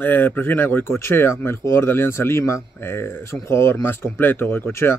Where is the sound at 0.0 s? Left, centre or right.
Left.